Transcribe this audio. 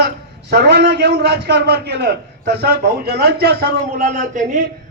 सर्वांना घेऊन राजकारभार केलं, तसं बहुजनांच्या सर्व मुलांना त्यांनी.